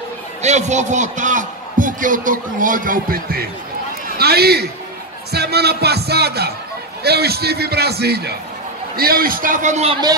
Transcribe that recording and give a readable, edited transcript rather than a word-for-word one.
Eu vou votar porque eu tô com ódio ao PT. Aí, semana passada, eu estive em Brasília e eu estava numa mesa.